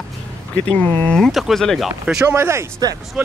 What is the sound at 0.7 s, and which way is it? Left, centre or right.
Speech, centre.